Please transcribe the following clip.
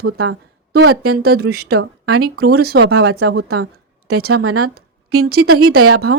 होता. तो अत्यंत दुष्ट आणि क्रूर स्वभावाचा होता. त्याच्या मनात किंचितही दयाभाव.